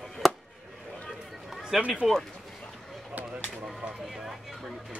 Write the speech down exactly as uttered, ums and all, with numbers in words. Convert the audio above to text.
seventy-four. Oh, that's what I'm talking about. Bring it to